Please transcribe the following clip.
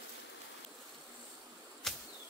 (no speech)